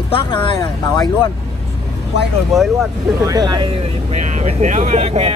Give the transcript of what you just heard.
Toát là hai này, bảo hành luôn. Quay đổi mới luôn. Nói lại mẹ.